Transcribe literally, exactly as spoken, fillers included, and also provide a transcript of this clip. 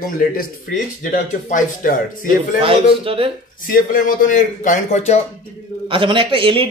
Latest fridge, যেটা হচ্ছে five star, CFL এর মতন, সিএফএল এর মতন এর কারেন্ট খরচা। আচ্ছা, মানে একটা এলইডি।